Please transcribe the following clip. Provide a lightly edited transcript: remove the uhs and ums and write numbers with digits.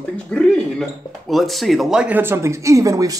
Something's green. Well, let's see. The likelihood something's even, we've